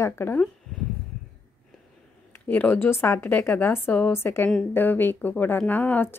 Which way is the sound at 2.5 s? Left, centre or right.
Left.